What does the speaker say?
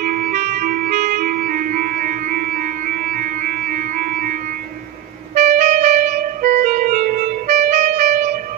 (no speech)